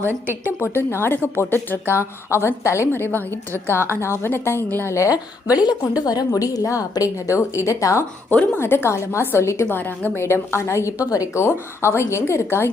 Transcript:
அவன் திட்டம் போட்டு நாடகம் போட்டுட்டு இருக்கான், அவன் தலைமறைவாகிட்டு இருக்கான். ஆனால் அவனை தான் எங்களால் வெளியில கொண்டு வர முடியல அப்படின்னதும் இதை தான் ஒரு மாத காலமாக சொல்லிட்டு வராங்க மேடம். ஆனால் இப்போ வரைக்கும் அவன் எங்கே இருக்கா,